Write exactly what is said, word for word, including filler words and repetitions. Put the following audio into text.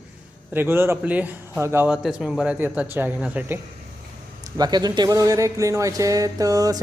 Regular आपले अ, गावातलेच member आहेत, येतात चहा घेण्यासाठी. बाकी अजून टेबल वगैरे क्लीन व्हायचे तर.